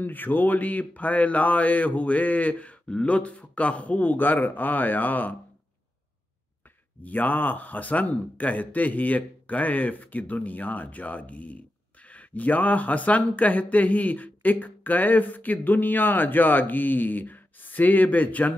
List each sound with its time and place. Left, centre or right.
0.0 s speech: left
7.0 s speech: left